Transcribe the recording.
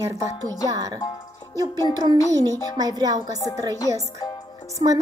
Enervat tu iară. Eu pentru mine mai vreau ca să trăiesc. Să mănânc.